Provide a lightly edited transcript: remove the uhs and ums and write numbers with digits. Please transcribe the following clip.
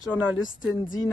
Journalistin Sina.